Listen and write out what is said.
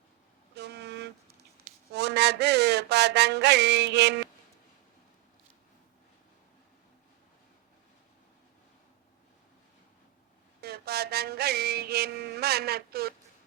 உனது பதங்கள் என் பதங்கள் என் மனத்துள்.